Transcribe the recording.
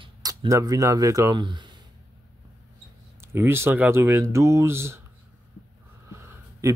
N ap vin avèk 892.